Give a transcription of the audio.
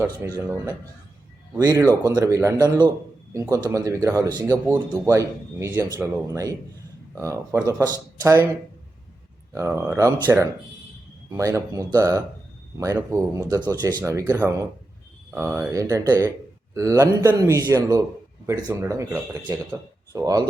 Arts మ్యూజియంలో ఉన్నాయి. వీరిలో కొందరివి లండన్లో, ఇంకొంతమంది విగ్రహాలు సింగపూర్, దుబాయ్ మ్యూజియంస్లలో ఉన్నాయి. For the first time Ram Charan మైనపు ముద్దతో చేసిన విగ్రహం ఏంటంటే లండన్ మ్యూజియంలో పెడుతుండడం ఇక్కడ ప్రత్యేకత. So all.